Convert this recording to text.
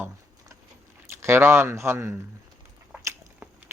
계란 한.